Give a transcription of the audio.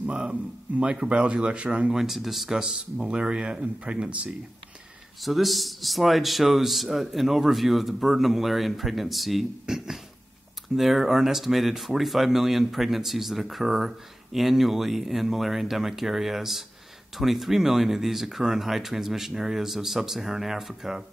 Microbiology lecture, I'm going to discuss malaria and pregnancy. So this slide shows an overview of the burden of malaria in pregnancy. There are an estimated 45 million pregnancies that occur annually in malaria endemic areas. 23 million of these occur in high transmission areas of sub-Saharan Africa.